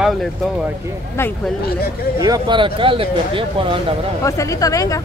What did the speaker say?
Hable todo aquí. No, hijo de Lule. Iba para alcalde, perdió por anda bravo. Joselito, venga.